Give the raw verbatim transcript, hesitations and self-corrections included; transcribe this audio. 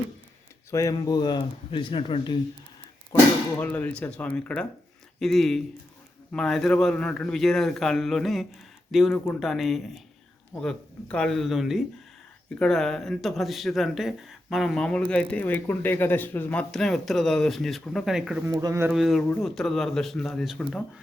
స్వయంభూగా వెలిసినటువంటి కొండ గుహల్లో వెలిసారు స్వామి ఇక్కడ. ఇది మన హైదరాబాద్లో ఉన్నటువంటి విజయనగర్ కాలనీలోని దేవునికుంట అనే ఒక కాలనీలో ఉంది. ఇక్కడ ఎంత ప్రతిష్ఠిత అంటే మనం మామూలుగా అయితే వైకుంఠ ఏకాదశి రోజు మాత్రమే ఉత్తర ద్వార దర్శనం చేసుకుంటాం. కానీ ఇక్కడ మూడు వందల అరవై రోజులు కూడా ఉత్తర ద్వార దర్శనం చేసుకుంటాం.